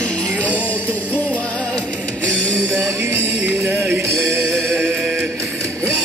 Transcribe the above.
男は夕凪に泣いて。